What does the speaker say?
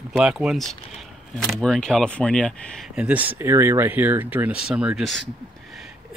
Black ones. And we're in California, and this area right here during the summer just